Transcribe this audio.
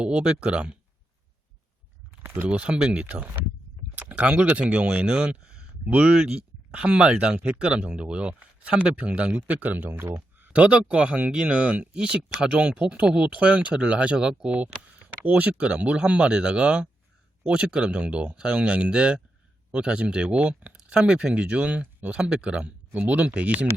500g, 그리고 300리터. 감귤 같은 경우에는 물 한 말당 100g 정도고요. 300평당 600g 정도. 더덕과 황기는 이식 파종 복토 후 토양 처리를 하셔갖고 50g, 물 한 말에다가 50g 정도 사용량인데 그렇게 하시면 되고, 300평 기준 300g, 물은 120.